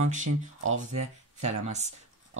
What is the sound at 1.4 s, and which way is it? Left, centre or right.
Speech, centre.